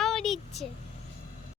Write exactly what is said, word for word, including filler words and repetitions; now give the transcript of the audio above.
দিচ্ছে।